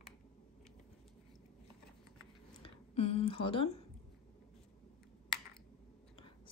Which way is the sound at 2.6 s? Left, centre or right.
Centre.